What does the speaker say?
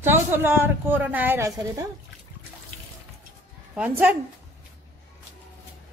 चौथो लहर कोरोना आइरहेछ अरे त भन्छन्।